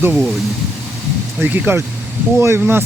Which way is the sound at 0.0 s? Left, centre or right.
Right.